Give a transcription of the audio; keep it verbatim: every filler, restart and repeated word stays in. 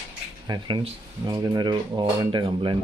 Hi friends, നമുക്കിന്നൊരു ഓവന്റെ complaint.